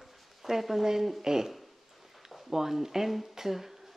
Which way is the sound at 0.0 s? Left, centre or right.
Centre.